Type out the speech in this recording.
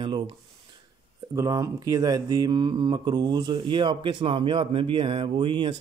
लोग। गुलाम की ज़ैदी, मकरूज़, ये आपके इस्लामियात में भी हैं, वही हैं।